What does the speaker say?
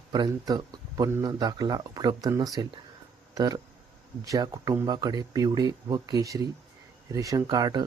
पर्यंत उत्पन्न दाखला उपलब्ध नसेल तर ज्या कुटुंबाकडे पिवळे व केशरी रेशन कार्ड.